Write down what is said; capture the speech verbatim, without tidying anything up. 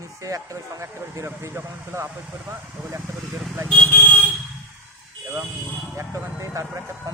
নিচে একটা করে সঙ্গে একটা করে জেরক্স, যে ডকুমেন্টসগুলো আপলোড করবা ওগুলো একটা করে জেরক্স লাগবে। এবং একটা ওখান থেকে তারপরে একটা ফর্ম।